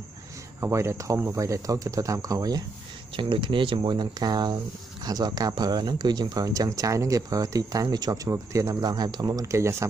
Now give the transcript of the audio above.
អ្វីដែលធំអ្វីដែលតូចគឺទៅតាមក្រោយអញ្ចឹងដូចគ្នាជាមួយនឹងការអក្សរការប្រើហ្នឹងគឺយើងប្រើអញ្ចឹងចៃហ្នឹងគេប្រើទីតាំងនៅជាប់ជាមួយប្រធានតែម្ដងហើយបន្ទាប់មកមិនគេយ៉ាស